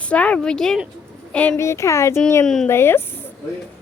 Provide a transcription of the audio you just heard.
Arkadaşlar, bugün en büyük ağacın yanındayız.